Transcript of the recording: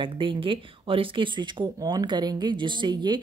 रख देंगे और इसके स्विच को ऑन करेंगे, जिससे ये।